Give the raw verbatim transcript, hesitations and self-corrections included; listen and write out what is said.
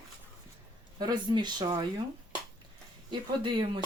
Розмішаю і подивимось.